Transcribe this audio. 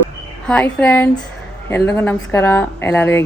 Hi friends, ಎಲ್ರಿಗೂ ನಮಸ್ಕಾರ. ಎಲ್ಲರೂ.